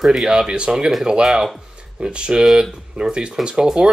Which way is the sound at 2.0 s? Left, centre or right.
Right.